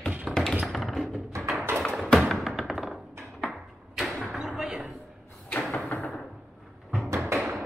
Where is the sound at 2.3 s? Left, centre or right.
Centre.